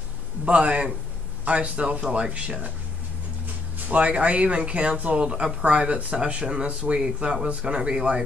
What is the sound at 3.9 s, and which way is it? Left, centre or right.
Speech, right.